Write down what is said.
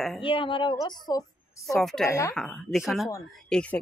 ये हमारा होगा सॉफ्ट सॉफ्ट है। हाँ, दिखाना एक सेकंड।